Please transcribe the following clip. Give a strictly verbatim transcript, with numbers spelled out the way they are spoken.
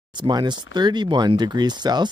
It's minus thirty-one degrees Celsius.